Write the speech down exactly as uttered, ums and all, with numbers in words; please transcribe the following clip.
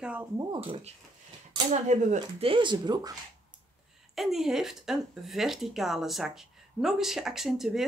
Mogelijk. En dan hebben we deze broek en die heeft een verticale zak. Nog eens geaccentueerd.